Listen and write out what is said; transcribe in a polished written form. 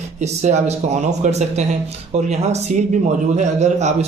इससे आप इसको ऑन ऑफ कर सकते हैं। और यहाँ सील भी मौजूद है, अगर आप।